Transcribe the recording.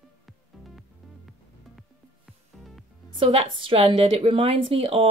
So that's Stranded. It reminds me